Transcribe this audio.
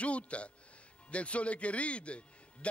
Del sole che ride.